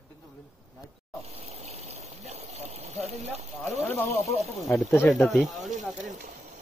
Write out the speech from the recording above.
അടുത്ത ഷെഡെത്തി.